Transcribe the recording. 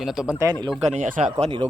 Di na to bantayan ilugan niya sa kuan ilog.